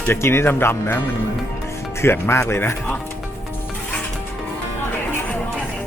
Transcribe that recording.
อย่ากินไอ้ดำๆนะ มันเถื่อนมากเลยนะ